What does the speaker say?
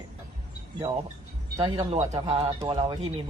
เดี๋ยวเจ้าหน้าที่ตำรวจจะพาตัวเราไปที่มีน